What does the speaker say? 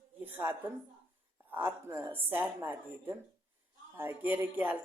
Yıkadım. Atını sermediydim. Geri geldim.